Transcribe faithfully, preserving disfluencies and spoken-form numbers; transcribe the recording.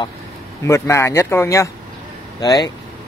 Mượt mà nhất các bác nhá. Đấy.